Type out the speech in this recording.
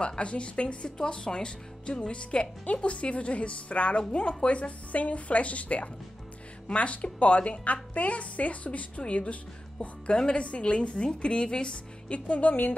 A gente tem situações de luz que é impossível de registrar alguma coisa sem o flash externo, mas que podem até ser substituídos por câmeras e lentes incríveis e com domínio.